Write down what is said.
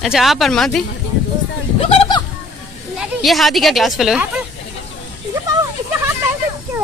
अच्छा आप और मादी, ये हादी का क्लास फेलो है।